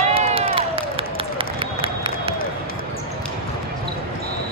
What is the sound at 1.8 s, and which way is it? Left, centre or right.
Crowd, centre.